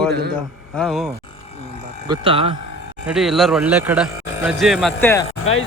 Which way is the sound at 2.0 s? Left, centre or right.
Centre.